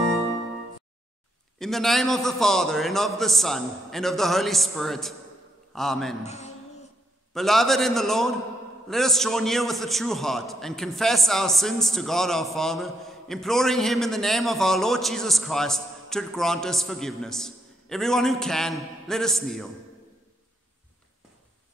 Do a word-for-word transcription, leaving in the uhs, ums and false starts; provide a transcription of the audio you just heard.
In the name of the Father, and of the Son, and of the Holy Spirit. Amen. Beloved in the Lord, let us draw near with a true heart and confess our sins to God our Father, imploring him in the name of our Lord Jesus Christ to grant us forgiveness. Everyone who can, let us kneel.